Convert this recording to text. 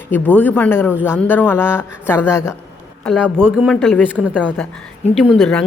ఈ భోగి పండుగ రోజు అందరం అలా సరదాగా అలా భోగి మంటలు వేసుకున్న తర్వాత ఇంటి ముందు.